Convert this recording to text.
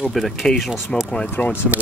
Little bit of occasional smoke when I throw in some of